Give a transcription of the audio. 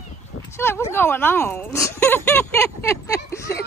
She's like, what's going on?